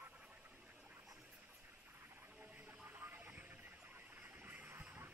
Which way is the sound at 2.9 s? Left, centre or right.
Right.